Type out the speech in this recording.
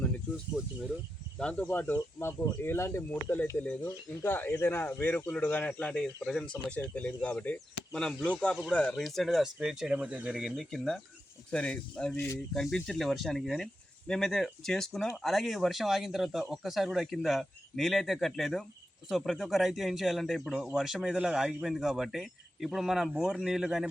చూసుకోవచ్చు మీరు. దాంతోపాటు మాకు ఎలాంటి ముడతలు అయితే లేదు. ఇంకా ఏదైనా వేరుకుళ్ళుడు కానీ అట్లాంటి ప్రజెంట్ సమస్య అయితే లేదు కాబట్టి మనం బ్లూ కాప్ కూడా రీసెంట్గా స్ప్రే చేయడం అయితే జరిగింది. కింద ఒకసారి అది కనిపించట్లే వర్షానికి, కానీ మేమైతే చేసుకున్నాం. అలాగే వర్షం ఆగిన తర్వాత ఒక్కసారి కూడా కింద నీళ్ళైతే కట్టలేదు. సో ప్రతి ఒక్క రైతు ఏం చేయాలంటే ఇప్పుడు వర్షం ఏదోలాగా ఆగిపోయింది కాబట్టి ఇప్పుడు మన బోర్ నీళ్ళు కానీ.